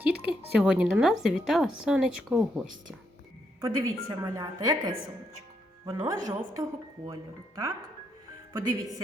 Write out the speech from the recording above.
Дітки, сьогодні до нас завітала сонечко у гості. Подивіться, малята, яке сонечко? Воно жовтого кольору, так? Подивіться,